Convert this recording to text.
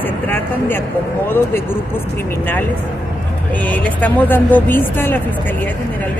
Se tratan de acomodos de grupos criminales. Le estamos dando vista a la Fiscalía General de